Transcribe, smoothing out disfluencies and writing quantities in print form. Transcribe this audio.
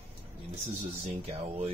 I mean, this is a zinc alloy.